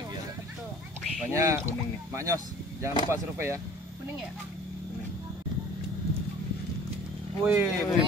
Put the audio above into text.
Pokoknya kuning nih. Maknyos, jangan lupa survei ya. Kuning ya? Wih,